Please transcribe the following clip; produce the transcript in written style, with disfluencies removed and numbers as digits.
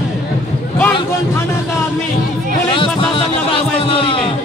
कौन कौन थाना का आदमी पुलिस प्रशासन लगा हुआ है चोरी में?